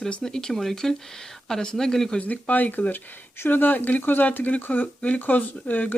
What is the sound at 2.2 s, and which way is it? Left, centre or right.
Speech, left.